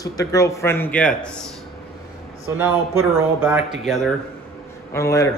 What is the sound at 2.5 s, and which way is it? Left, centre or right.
A man's voice, centre.